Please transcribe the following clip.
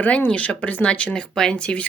Раніше призначених пенсій.